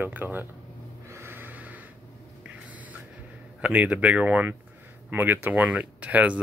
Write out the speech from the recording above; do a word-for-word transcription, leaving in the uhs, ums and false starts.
Junk on it. I need the bigger one. I'm gonna get the one that has the